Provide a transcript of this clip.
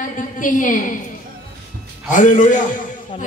दिखते हैं। Hallelujah.